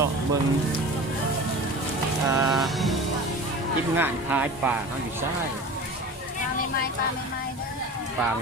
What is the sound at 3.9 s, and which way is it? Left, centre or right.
Speech, centre.